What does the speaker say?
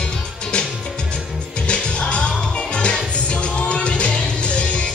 Oh, my nights so warm and tender.